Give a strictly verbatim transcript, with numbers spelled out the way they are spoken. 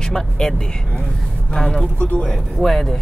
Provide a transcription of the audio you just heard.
Chama Éder. É. Não, no Tá, não. público do Éder. O Éder.